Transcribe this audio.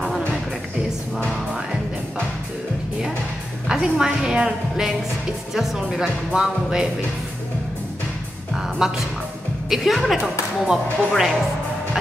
I want to make like this one and then back to here. I think my hair length is just only like one wave is maximum. If you have like a more bob length, I